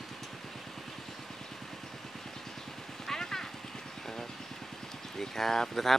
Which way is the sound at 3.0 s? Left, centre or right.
Centre.